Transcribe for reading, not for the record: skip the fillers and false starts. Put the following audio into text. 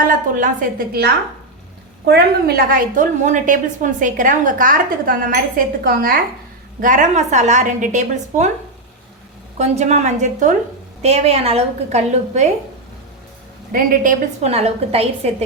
மசாலா தூள்லாம் சேர்த்துக்கலாம். குழம்பு மிளகாய் தூள் 3 டேபிள் ஸ்பூன் சேர்க்குறேன். உங்கள் காரத்துக்கு தகுந்த மாதிரி சேர்த்துக்கோங்க. கரம் மசாலா 2 டேபிள் ஸ்பூன், கொஞ்சமாக மஞ்சத்தூள், தேவையான அளவுக்கு கல்லுப்பு, 2 டேபிள் ஸ்பூன் அளவுக்கு தயிர் சேர்த்து.